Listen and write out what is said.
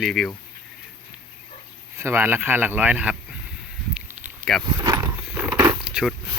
รีวิว สว่านราคาหลักร้อยนะครับ กับ ชุด